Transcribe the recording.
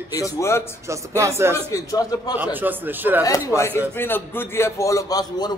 It's worked. Trust the process. It's working. Trust the process. I'm trusting the shit out of this process. Anyway, it's been a good year for all of us. We want to